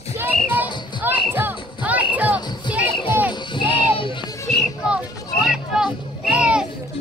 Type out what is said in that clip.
7, 8, 8, 7, 6, 5, 4, 3.